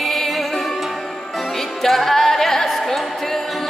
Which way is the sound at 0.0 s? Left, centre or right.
Centre.